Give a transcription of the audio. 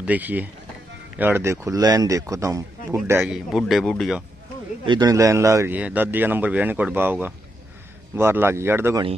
देखिए यार, देखो लाइन देखो तुम बुढ़ा की, बुढ़े बुढ़िया इतनी लाइन लग रही है। दादी का नंबर भी नहीं कटवा होगा, बाहर लागी यार तो घनी।